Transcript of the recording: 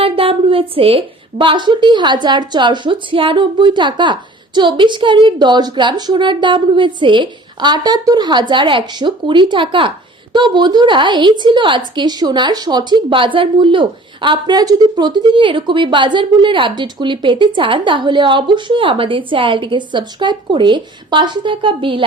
দাম রয়েছে 62,496 টাকা। 24 ক্যারেট 10 গ্রাম সোনার দাম রয়েছে 78,120 টাকা। তো বন্ধুরা, এই ছিল আজকে সোনার সঠিক বাজার মূল্য। আপনারা যদি প্রতিদিনই এরকমই বাজার মূল্যের আপডেটগুলি পেতে চান, তাহলে অবশ্যই আমাদের চ্যানেলটিকে সাবস্ক্রাইব করে পাশে থাকা বেল।